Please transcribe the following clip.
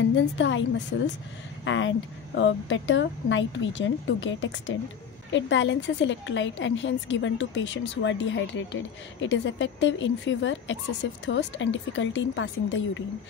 Strengthens the eye muscles and better night vision to get extent. It balances electrolyte and hence given to patients who are dehydrated. It is effective in fever, excessive thirst and difficulty in passing the urine.